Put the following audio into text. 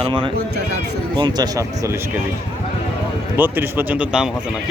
তার মানে 50-48 কেজি, 32 পর্যন্ত দাম হচ্ছে না।